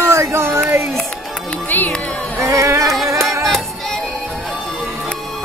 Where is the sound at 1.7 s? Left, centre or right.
Left.